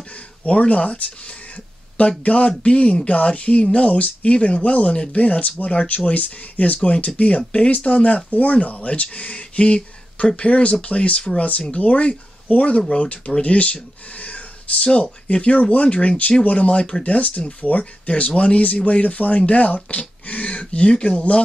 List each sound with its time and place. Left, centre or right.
0.5 s speech: left
14.2 s a sound: left
14.9 s speech: left